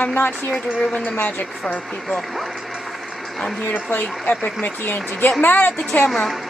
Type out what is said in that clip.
I'm not here to ruin the magic for people. I'm here to play Epic Mickey and to get mad at the camera.